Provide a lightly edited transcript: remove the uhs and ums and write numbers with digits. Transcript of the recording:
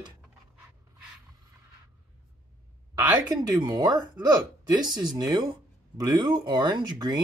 I can do more. Look, this is new. Blue, orange, green.